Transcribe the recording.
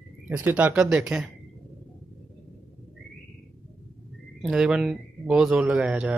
इसकी ताकत देखें, तकरीबन बहुत ज़ोर लगाया जा।